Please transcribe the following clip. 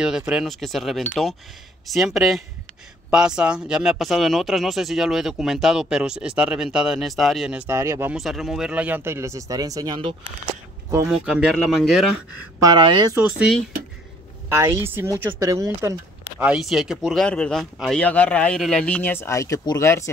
De frenos que se reventó. Siempre pasa, ya me ha pasado en otras, no sé si ya lo he documentado, pero está reventada en esta área, en esta área. Vamos a remover la llanta y les estaré enseñando cómo cambiar la manguera. Para eso sí, ahí sí muchos preguntan, ahí sí hay que purgar, ¿verdad? Ahí agarra aire las líneas, hay que purgarse.